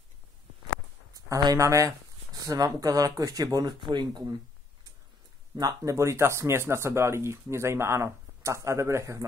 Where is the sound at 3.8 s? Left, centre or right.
Right.